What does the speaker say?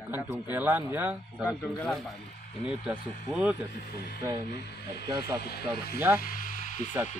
Bukan dongkelan ya. Bukan dongkelan, Pak. Ini udah subur jadi bonsai ini. Harga 1 juta rupiah bisa.